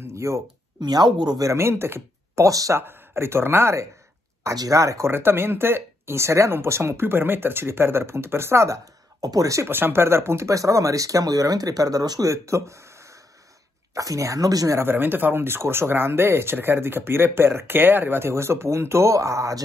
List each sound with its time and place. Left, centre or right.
0.0 s a sound: right
0.7 s speech: right
1.4 s speech: right
4.6 s speech: right
5.1 s speech: right
8.6 s speech: right
9.7 s speech: right
14.8 s speech: right